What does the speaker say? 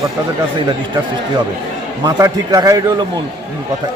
কর্তাদের কাছে এটা ডিস্টার্ব সৃষ্টি হবে। মাথা ঠিক রাখা এটা হলো মূল কথা।